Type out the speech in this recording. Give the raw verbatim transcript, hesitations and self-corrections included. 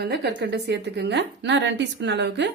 வந்து கற்கண்டு சேர்த்துக்குங்க. நான் ரெண்டு டீஸ்பூன் அளவுக்கு.